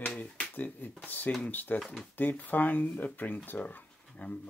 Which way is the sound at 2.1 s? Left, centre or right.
Left.